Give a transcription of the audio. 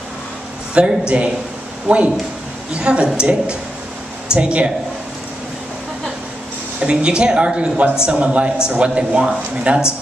Third date, wait, you have a dick? Take care. I mean, you can't argue with what someone likes or what they want. I mean, that's